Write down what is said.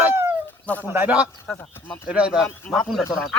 মা কোনটা এবা? চাচা। এবা, এবা, মা কোনটা তোরা?